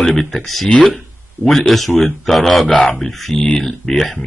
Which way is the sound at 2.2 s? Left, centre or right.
Centre.